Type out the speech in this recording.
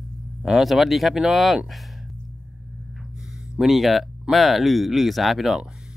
อ๋อ สวัสดีครับพี่น้อง มื้อนี้ก็มารื้อสาพี่น้อง